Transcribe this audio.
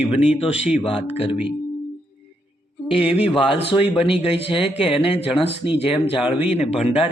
જીભની તો શી વાત કરવી? એ એવી વાલસોઈ બની ગઈ છે કે એને જણસની જેમ જાળવીને ભંડારી.